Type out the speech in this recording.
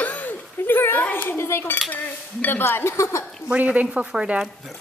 Nora is thankful for the bun. What are you thankful for, Dad?